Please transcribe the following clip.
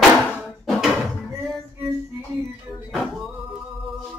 Foi inesquecível e foi.